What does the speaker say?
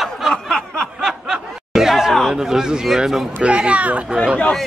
There's this random crazy drunk girl.